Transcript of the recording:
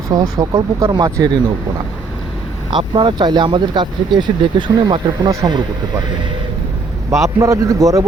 সহ সকল প্রকার মাছের রেণু পোনা। আপনারা চাইলে আমাদের কাছ থেকে এসে দেখে শুনে মাছের পোনা সংগ্রহ করতে পারবেন, বা আপনারা যদি ঘরে।